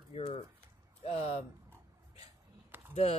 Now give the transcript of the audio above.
The